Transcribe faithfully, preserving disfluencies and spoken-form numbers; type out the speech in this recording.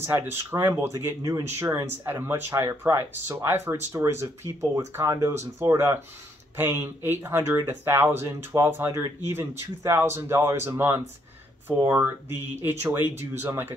Had to scramble to get new insurance at a much higher price. So I've heard stories of people with condos in Florida paying eight hundred dollars, a thousand dollars, twelve hundred dollars, even two thousand dollars a month for the H O A dues on like a